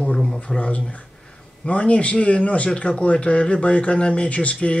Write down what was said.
Форумов разных. Но они все носят какой-то либо экономический,